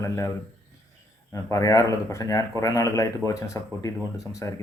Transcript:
എല്ലാവരും പറയാറുള്ളത്. പക്ഷേ ഞാൻ കുറേ നാളുകളായിട്ട് ബോച്ചനെ സപ്പോർട്ട് ചെയ്തുകൊണ്ട് സംസാരിക്കുന്നു.